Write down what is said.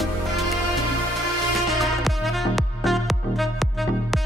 (no speech)